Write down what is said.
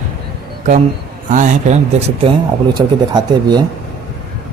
कम आए हैं फ्रेंड, देख सकते हैं आप लोग चल के दिखाते भी हैं।